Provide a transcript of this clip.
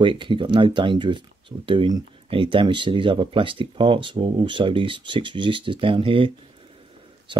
Quick, you've got no danger of sort of doing any damage to these other plastic parts, or also these 6 resistors down here. So